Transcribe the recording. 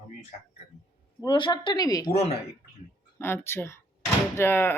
আমি শাকটা নিই। পুরো শাকটা নিবি? পুরো না, একটুখানি। আচ্ছা, এটা।